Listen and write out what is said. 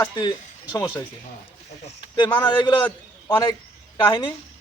আসতে সমস্যা হয়েছে। তো মানা এগুলো অনেক কাহিনী।